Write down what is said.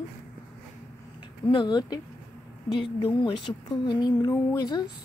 Nothing. Just doing some funny noises.